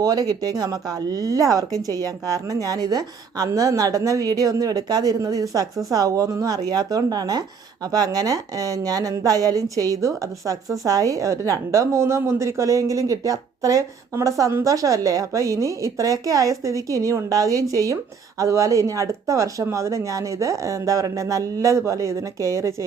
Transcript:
കിട്ടിയെങ്കിൽ നമുക്ക് എല്ലാവർക്കും ചെയ്യാം. കാരണം ഞാനിത് അന്ന് നടന്ന വീഡിയോ ഒന്നും എടുക്കാതിരുന്നത് ഇത് സക്സസ് ആവുമോ എന്നൊന്നും അറിയാത്തതുകൊണ്ടാണ്. അപ്പോൾ അങ്ങനെ ഞാൻ എന്തായാലും ചെയ്തു, അത് സക്സസ് ആയി. ഒരു രണ്ടോ മൂന്നോ മുന്തിരിക്കൊലയെങ്കിലും കിട്ടി, അത്രയും നമ്മുടെ സന്തോഷമല്ലേ. അപ്പോൾ ഇനി ഇത്രയൊക്കെ ആയ സ്ഥിതിക്ക് ഇനി ഉണ്ടാകുകയും ചെയ്യും. അതുപോലെ ഇനി അടുത്ത വർഷം മുതൽ ഞാനിത് എന്താ പറയണ്ടേ, നല്ലതുപോലെ ഇതിനെ കെയർ.